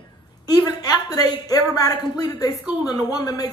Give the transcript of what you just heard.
Even after everybody completed their school and the woman makes